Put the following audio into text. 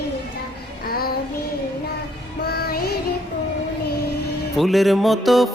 আমিনা মায়ের কোলে। ফুলের মতো।